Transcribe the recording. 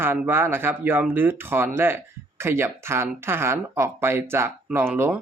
านว่านะครับ ยอมรื้อถอนและขยับฐานทหารออกไปจากหนองหลวง